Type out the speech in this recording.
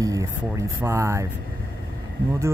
45. And we'll do